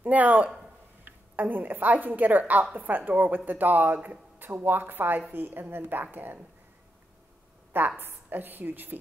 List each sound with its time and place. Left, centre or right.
0.0 s a woman's voice: right
8.0 s speech: right